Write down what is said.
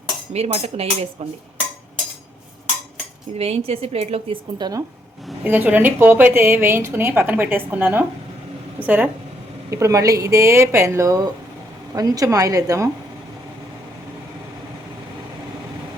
మీరు మటుకు నెయ్యి వేసుకోండి. ఇది వేయించేసి ప్లేట్లోకి తీసుకుంటాను. ఇదిగో చూడండి, పోపు అయితే వేయించుకుని పక్కన పెట్టేసుకున్నాను. చూసారా? ఇప్పుడు మళ్ళీ ఇదే ప్యాన్లో కొంచెం ఆయిల్ వేద్దాము.